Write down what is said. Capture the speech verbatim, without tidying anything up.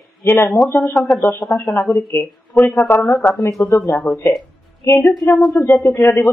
জেলার মোট জনসংখ্যার দশ শতাংশ নাগরিককে পরীক্ষা করানোর প্রাথমিক উদ্যোগ নেওয়া হয়েছে। কেন্দ্রীয় ক্রীড়া মন্ত্রক জাতীয় ক্রীড়া দিবস।